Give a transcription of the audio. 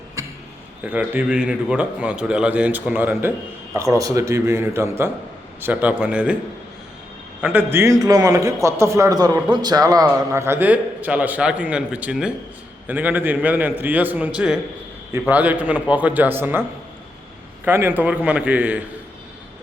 ఇక్కడ TV unit కూడా మనం చూడు ఎలా చేయించుకున్నారంటే అక్కడ వస్తుంది టీవీ యూనిట్ అంతా సెటప్ అనేది. అంటే దీంట్లో మనకి కొత్త ఫ్లాట్ దొరకటం చాలా, నాకు అదే చాలా షాకింగ్ అనిపించింది. ఎందుకంటే దీని మీద నేను 3 ఇయర్స్ నుంచి ఈ ప్రాజెక్ట్ మీద ఫోకస్ చేస్తున్నా, కానీ ఇంతవరకు మనకి.